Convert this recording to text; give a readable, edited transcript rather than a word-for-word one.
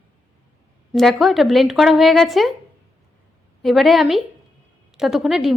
দেখো এটা ব্লেন্ড করা হয়ে গেছে। এবারে আমি ততক্ষণে ডিম।